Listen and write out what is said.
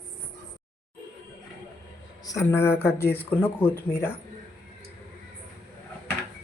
సన్నగా కట్ చేసుకున్న కొత్తిమీర.